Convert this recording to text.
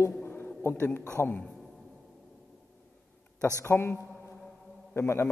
und dem Komm. Das Komm, wenn man einmal